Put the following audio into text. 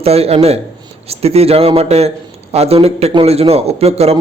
અને સ્થિતિ જાણવા માટે આધુનિક ટેકનોલોજીનો ઉપયોગ કરવામાં.